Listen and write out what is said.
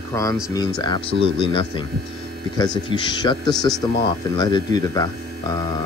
Microns means absolutely nothing, because if you shut the system off and let it do the